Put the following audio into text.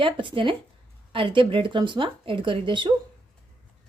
ત્યાર પછી તેને આ રીતે બ્રેડ ક્રમ્સમાં એડ કરી દઈશું.